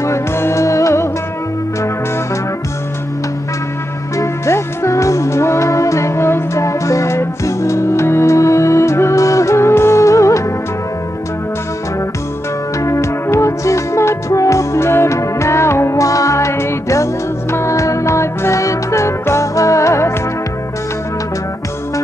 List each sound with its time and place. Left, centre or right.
0.0 s music: left
4.2 s music: left
12.8 s music: left